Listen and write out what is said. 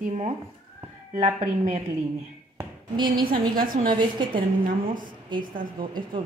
Hicimos la primer línea. Bien, mis amigas, una vez que terminamos estos